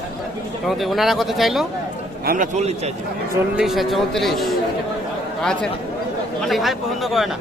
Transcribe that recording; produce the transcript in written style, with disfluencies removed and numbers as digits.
34। ওনারা কত চাইলো? আমরা 40 চাইছি। 40 আর 34। আচ্ছা। মানে ভাই পছন্দ করে না।